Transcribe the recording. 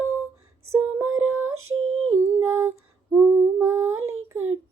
ಸುಮರಾಶಿಯಿಂದ ಹೂಮಾಲೆ.